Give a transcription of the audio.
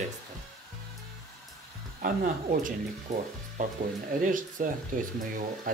Она очень легко, спокойно режется, то есть мы ее